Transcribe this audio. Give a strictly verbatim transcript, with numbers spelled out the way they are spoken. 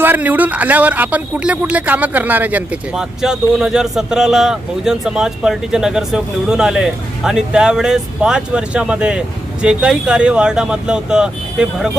निवडून आल्यावर आपण कुठले कुठले कामं करणार आहे जनतेचे? मागच्या दोन हजार सतराला बहुजन समाज पार्टीचे नगरसेवक निवडून आले आणि त्यावेळेस पाच वर्षामध्ये जे काही कार्य वार्डामधलं होतं ते भरघोस.